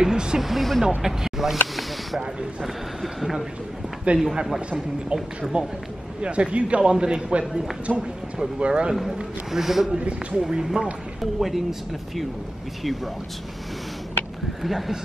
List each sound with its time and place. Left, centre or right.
0.0 s speech: right
0.4 s speech: centre
4.1 s speech: right
5.1 s a man's voice: right
6.2 s speech: right
6.8 s a man's voice: right
7.9 s speech: centre
8.5 s speech: right
8.9 s speech: centre
9.9 s speech: right
10.6 s speech: centre
14.6 s speech: centre